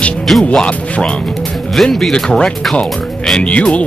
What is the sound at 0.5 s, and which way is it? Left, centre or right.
Music, left.